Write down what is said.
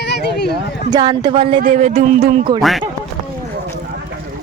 জানতে পারলে দেবে দুম দুম করে।